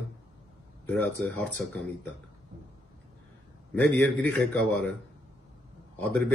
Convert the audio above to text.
դրած է հարցականի տակ։ Մեր երկրի ղեկավարը։